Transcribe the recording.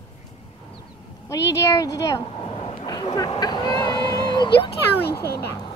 What do you dare to do? You tell me say that.